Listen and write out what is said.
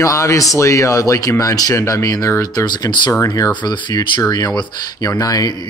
Obviously, like you mentioned, I mean, there's a concern here for the future, with, nine,